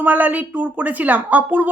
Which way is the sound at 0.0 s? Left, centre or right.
Right.